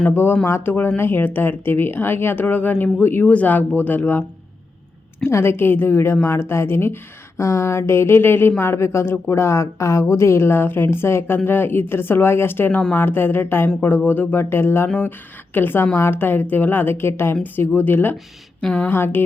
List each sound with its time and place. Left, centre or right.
0.1 s speech: left
5.3 s speech: left
18.6 s speech: centre
18.9 s speech: left